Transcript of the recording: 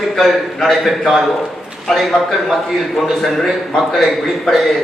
நடைபெற்றாலோ அதை மக்கள் மத்தியில் கொண்டு சென்று மக்களை விழிப்படைய.